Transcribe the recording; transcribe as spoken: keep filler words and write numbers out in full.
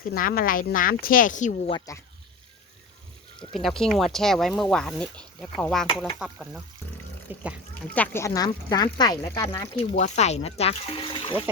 คือน้ำอะไรน้ำแช่ขี้วัวจ้ะ จะเป็นเอาขี้วัวแช่ไว้เมื่อวานนี้ เดี๋ยวขอวางโทรศัพท์ก่อนเนาะ นี่จ้ะหลังจากที่เอาน้ำน้ำใส่แล้วก็น้ำขี้วัวใส่นะจ๊ะโอ้ใส่